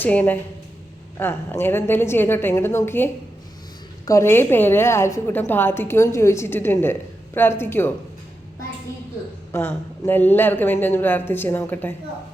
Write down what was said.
ചെയ്യണേ? ആ, അങ്ങനെ എന്തെങ്കിലും ചെയ്തോട്ടെ. ഇങ്ങോട്ട് നോക്കിയേ, കുറേ പേര് ആൽഫിക്കുട്ടൻ പ്രാർത്ഥിക്കുമോ ചോദിച്ചിട്ടുണ്ട്. പ്രാർത്ഥിക്കുമോ? ആ, എല്ലാവർക്കും വേണ്ടി ഒന്ന് പ്രാർത്ഥിച്ചേ നോക്കട്ടെ.